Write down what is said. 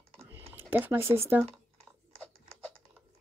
That's my sister.